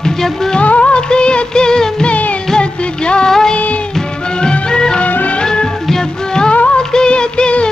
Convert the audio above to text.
जब आग ये दिल में लग जाए, जब आग ये दिल।